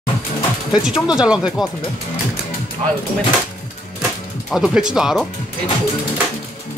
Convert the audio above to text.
배치 좀 더 잘 나오면 될 것 같은데? 아, 이거 또 맵다. 아, 너 배치도 알아? 배치.